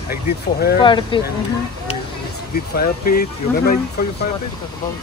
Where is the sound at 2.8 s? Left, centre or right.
Left.